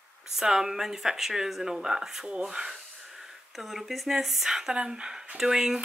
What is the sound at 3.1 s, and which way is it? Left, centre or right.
Speech, centre.